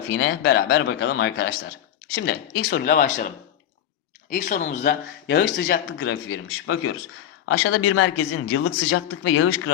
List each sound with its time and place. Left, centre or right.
0.1 s speech: left
6.0 s speech: left